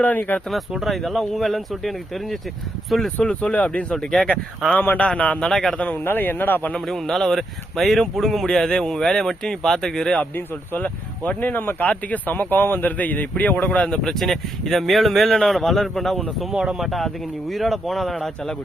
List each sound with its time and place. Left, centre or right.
0.0 s speech: left
0.7 s speech: centre
3.2 s a man's voice: centre
5.5 s speech: centre
5.7 s speech: centre
6.0 s a man's voice: left
6.7 s speech: centre
10.2 s a man's voice: left; by 14.1 s centre
14.1 s speech: centre